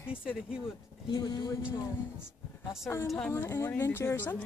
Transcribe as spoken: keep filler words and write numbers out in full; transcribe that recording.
He said that he would he would do it till a certain time in the I'm on an morning. Then he'll adventure. go to New.